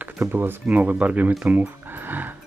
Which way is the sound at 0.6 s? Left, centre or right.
Right.